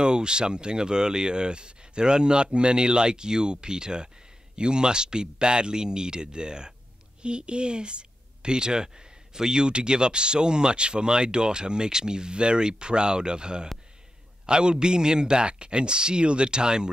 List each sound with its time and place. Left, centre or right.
0.0 s a man's voice: right